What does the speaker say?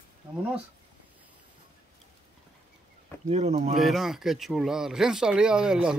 Vámonos. Mira nomás. Mira, qué chulada. Recién salida de las